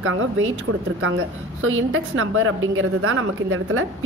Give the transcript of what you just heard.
Wait கொடுத்துருக்காங்க. So index number அப்படிங்கிறது தான் நமக்கு இந்த இடத்துல.